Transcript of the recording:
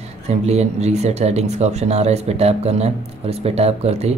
Simply ये reset settings का option आ रहा है, इस पर टैप करना है और इस पर टैप करते ही।